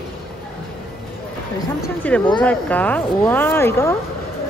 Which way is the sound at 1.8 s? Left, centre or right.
Centre.